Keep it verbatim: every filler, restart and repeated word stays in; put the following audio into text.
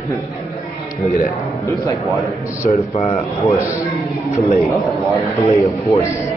Look at that. Looks like water. Certified horse fillet. Smells like water. Fillet of horse.